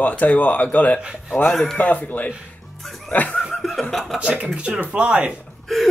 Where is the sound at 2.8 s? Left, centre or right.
Centre.